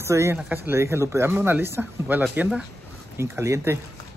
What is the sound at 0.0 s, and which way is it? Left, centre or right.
Speech, centre.